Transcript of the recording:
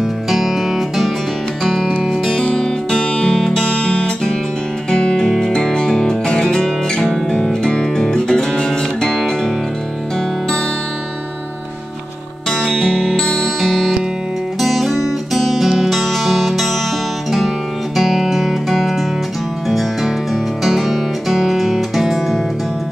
(no speech)